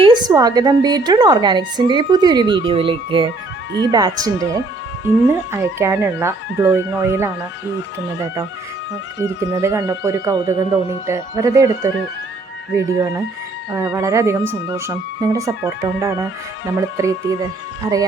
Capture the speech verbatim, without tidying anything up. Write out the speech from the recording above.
സ്വാഗതം ബീട്രൂൺ ഓർഗാനിക്സിന്റെ പുതിയൊരു വീഡിയോയിലേക്ക്. ഈ ബാച്ചിന്റെ ഇന്ന് അയക്കാനുള്ള ഗ്ലോയിങ് ഓയിലാണ് ഈ ഇരിക്കുന്നത് കേട്ടോ. ഇരിക്കുന്നത് കണ്ടപ്പോൾ ഒരു കൗതുകം തോന്നിയിട്ട് വെറുതെ എടുത്തൊരു വീഡിയോ ആണ്. വളരെയധികം സന്തോഷം. നിങ്ങളുടെ സപ്പോർട്ട് കൊണ്ടാണ് നമ്മൾ ഇത്ര എത്തിയത്. അറിയാം.